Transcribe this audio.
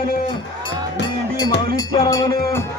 मेंढी माऊलीच्या नावानं.